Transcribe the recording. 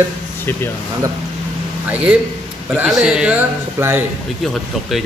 Sip ya. Mantap. Nah, iki beralih ke sebelah. Iki hotdog.